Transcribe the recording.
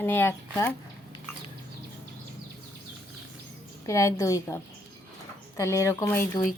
এখানে 1 কাপ, প্রায় 2 কাপ। তাহলে এরকম এই 2।